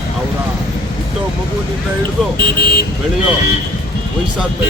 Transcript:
ಅವರ ಹುಟ್ಟೋ ಮಗುವಿನಿಂದ ಹಿಡಿದು ಬೆಳೆಯೋ ವಯಸ್ಸಾದ್ಮೇಲೆ.